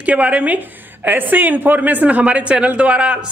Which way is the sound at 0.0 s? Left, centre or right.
Right.